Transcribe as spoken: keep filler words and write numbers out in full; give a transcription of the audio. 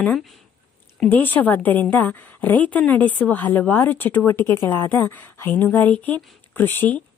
ದೇಶವಾದ್ದರಿಂದ ರೈತ ನಡೆಸುವ ಹಲವಾರು ಚಟುವಟಿಕೆಗಳಾದ ಹೈನುಗಾರಿಕೆ, ಕೃಷಿ.